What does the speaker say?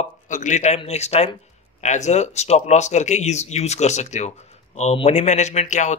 अगले time, next time as a stop loss करके use कर सकते हो। मनी मैनेजमेंट क्या होता?